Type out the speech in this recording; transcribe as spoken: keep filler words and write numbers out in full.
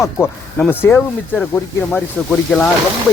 நம்ம சேவு மிச்சரை கொறிக்கிற மாதிரி கொறிக்கலாம். ரொம்ப.